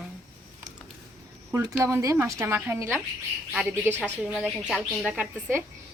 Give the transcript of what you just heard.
হলুদ লবণ দিয়ে মাছটা মাখায় নিলাম। আর এদিকে শাশুড়ি মা দেখেন চাল কুমড়া কাটতেছে।